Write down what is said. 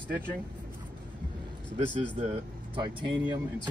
Stitching. So this is the titanium and